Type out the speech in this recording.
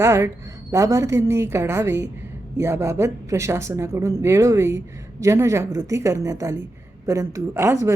Card लाभार्थींनी काढावे याबाबत प्रशासनाकडून वेळोवेळी जनजागृती करण्यात आली, परंतु आजवर.